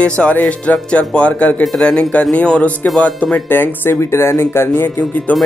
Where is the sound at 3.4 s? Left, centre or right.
Left.